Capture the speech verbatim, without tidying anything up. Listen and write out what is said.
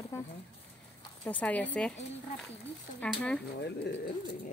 Lo sabe hacer. Él rapidito. Ajá. No, él, él.